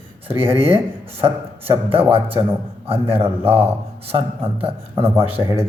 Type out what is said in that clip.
ಶ್ರೀಹರಿಯೇ ಸತ್ ಶಬ್ದ ವಾಚ್ಯನು, ಅನ್ಯರಲ್ಲ. ಸನ್ ಅಂತ ಅನುಭಾಷ್ಯ ಹೇಳಿದೆ.